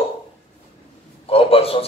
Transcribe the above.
कहो बरसों।